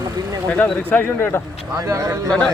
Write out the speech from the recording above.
ചേട്ടാ, ദൃക്സാക്ഷിയുണ്ട് ചേട്ടാ. ചേട്ടാ.